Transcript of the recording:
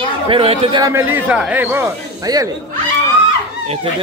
Pero este es de la Melissa. Ey, vos, Nayeli. Este es de